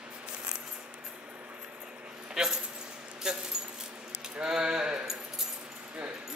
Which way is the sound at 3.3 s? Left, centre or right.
Centre.